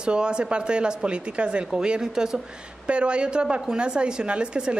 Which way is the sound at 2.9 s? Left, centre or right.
Right.